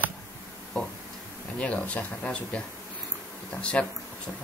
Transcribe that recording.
Oh, hanya nggak usah karena sudah kita set.